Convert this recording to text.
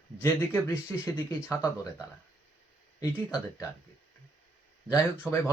যেদিকে বৃষ্টি সেদিকেই ছাতা ধরে তারা, এইটি তাদের টার্গেট। যাই হোক, সবাই ভালো।